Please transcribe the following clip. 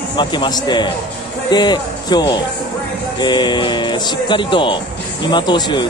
負けまして、で今日、しっかりと美馬投手。